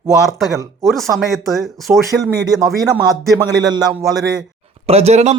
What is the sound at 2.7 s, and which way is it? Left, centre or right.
Speech, centre.